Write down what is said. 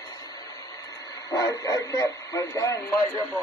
I kept my dying mic up.